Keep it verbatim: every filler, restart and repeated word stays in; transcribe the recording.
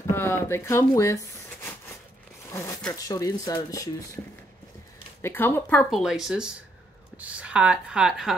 Uh, they come with, oh, I forgot to show the inside of the shoes. They come with purple laces, which is hot, hot, hot.